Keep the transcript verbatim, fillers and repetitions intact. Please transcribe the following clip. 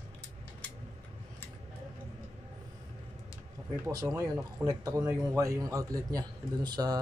Okay po, so ngayon nakakonekta ko na yung yung outlet niya dun sa